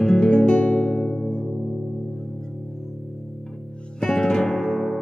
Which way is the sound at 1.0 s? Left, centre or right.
Centre.